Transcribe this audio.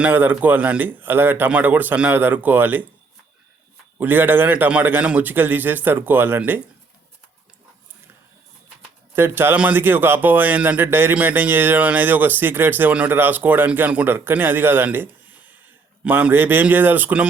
సన్నగా తరుక్కోవాలండి. అలాగే టమాటా కూడా సన్నగా తరుక్కోవాలి. ఉల్లిగడ్డ కానీ టమాటా కానీ ముచ్చికలు తీసేసి తరుక్కోవాలండి. చాలామందికి ఒక అపోహ ఏంటంటే డైరీ మెయింటైన్ చేయడం అనేది ఒక సీక్రెట్స్ ఏమన్నా ఉంటే రాసుకోవడానికి అనుకుంటారు. కానీ అది కాదండి. మనం రేపు ఏం చేయదలుచుకున్నామో.